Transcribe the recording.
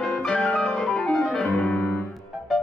(no speech)